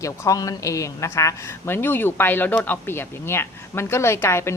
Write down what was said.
กี่ยวข้องนั่นเองนะคะ เหมือนอยู่ๆไปแล้วโดนเอาเปรียบอย่างเงี้ย มันก็เลยกลายเป็น